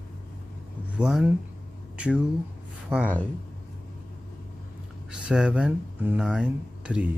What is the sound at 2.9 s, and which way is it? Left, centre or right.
Speech, centre.